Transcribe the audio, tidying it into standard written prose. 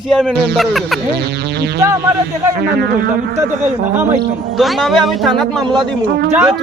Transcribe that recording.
Chairman member অই গেছে। ইতা আমারে দেখাইও না, নু কইলাম, ইতা দেখাইও না, কামাইতো না। তোর নামে আমি থানাত মামলা দিমু। যা।